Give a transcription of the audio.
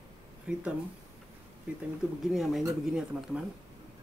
Rhythm itu begini ya, mainnya begini ya teman-teman.